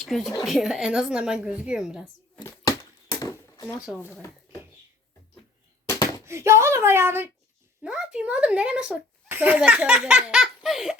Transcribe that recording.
Gözükmüyor. En azından ben gözüküyorum biraz. Nasıl oldu be? Ya oğlum ayağını. Ne yapayım oğlum? Nereme sok? Tövbe tövbe.